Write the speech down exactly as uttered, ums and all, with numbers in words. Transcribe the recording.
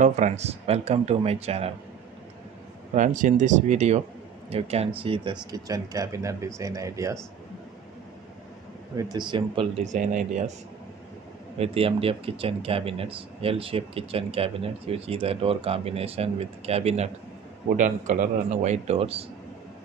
Hello friends, welcome to my channel. Friends, in this video you can see this kitchen cabinet design ideas with the simple design ideas with the M D F kitchen cabinets, L-shaped kitchen cabinets. You see the door combination with cabinet wooden color and white doors.